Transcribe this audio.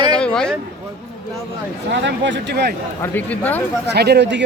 যাবে ভাই? দাম 65 ভাই। আর বিক্রির দাম? 60-এর ওইদিকে।